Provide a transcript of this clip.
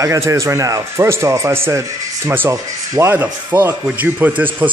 I gotta tell you this right now. First off, I said to myself, why the fuck would you put this pussy